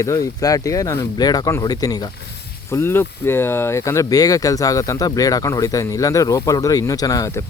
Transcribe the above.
ಇದು ಈ ಫ್ಲ್ಯಾಟಿಗೆ ನಾನು ಬ್ಲೇಡ್ ಹಾಕೊಂಡು ಹೊಡಿತೀನಿ ಈಗ ಫುಲ್ಲು. ಯಾಕಂದರೆ ಬೇಗ ಕೆಲಸ ಆಗುತ್ತಂತ ಬ್ಲೇಡ್ ಹಾಕೊಂಡು ಹೊಡಿತಾ ಇದ್ದೀನಿ. ಇಲ್ಲಾಂದರೆ ರೋಪಲ್ಲಿ ಹೊಡೆದ್ರೆ ಇನ್ನೂ ಚೆನ್ನಾಗುತ್ತೆ.